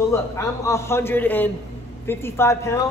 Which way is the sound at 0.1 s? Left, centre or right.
Centre.